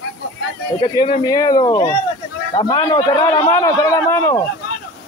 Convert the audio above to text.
Es que tiene miedo. Las manos, cerrar la mano, cerrar la mano.